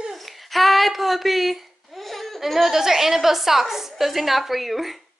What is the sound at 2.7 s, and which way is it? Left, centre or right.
A woman's voice, centre.